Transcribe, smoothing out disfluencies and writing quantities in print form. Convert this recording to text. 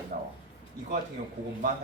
나와. 이거 같은 경우 그것만.